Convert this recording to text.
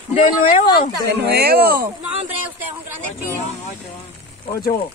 De nuevo. De nuevo. No, hombre, usted es un gran desvío. 8.